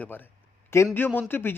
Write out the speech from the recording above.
পারে। কেন্দ্রীয় মন্ত্রী।